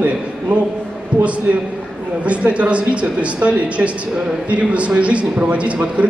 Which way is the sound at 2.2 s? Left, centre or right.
Right.